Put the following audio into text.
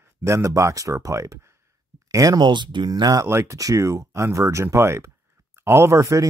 than the Boxtore pipe. Animals do not like to chew on virgin pipe. All of our fittings